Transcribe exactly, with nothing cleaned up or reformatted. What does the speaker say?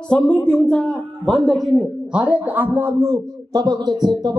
समृद्धि हुन्छ भनेदेखि हरेक आफ्नो आफ्नो तपाईँको चाहिँ क्षेत्र।